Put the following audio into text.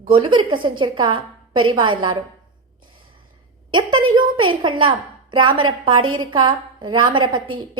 கொலுவிருக்க செஞ்சிருக்கா பெரியவா எல்லாரும். எத்தனையோ பேர்கள்லாம் ராமரை பாடியிருக்கா, ராமரை பத்தி.